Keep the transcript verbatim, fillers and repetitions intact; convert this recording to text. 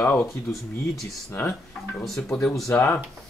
Aqui dos MIDIs, né? Para você poder usar.